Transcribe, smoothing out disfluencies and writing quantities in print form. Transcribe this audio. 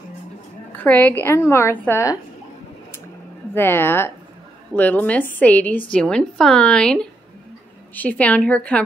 Craig and Martha that little Miss Sadie's doing fine. She found her